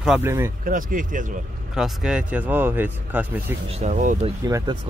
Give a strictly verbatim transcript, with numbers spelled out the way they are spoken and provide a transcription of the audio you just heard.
Problemi? Kraskaya ehtiyacı var. Kraskaya ehtiyac var, o heç kosmetik işlər var, o da qiymətdə çıxır.